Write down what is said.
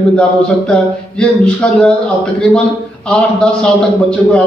भी दर्द हो सकता है। ये नुस्खा जो है आप तकरीबन 8-10 साल तक बच्चे को।